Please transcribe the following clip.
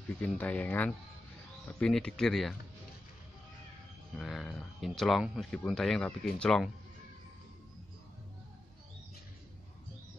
Bikin tayangan, tapi ini di clear ya. Nah, kinclong, meskipun tayang tapi kinclong.